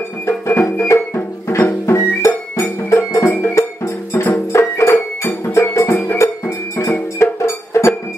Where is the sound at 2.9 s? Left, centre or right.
Left.